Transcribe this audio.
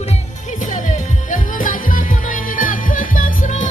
햇살을 여러분 마지막 번호입니다. 큰 박수로.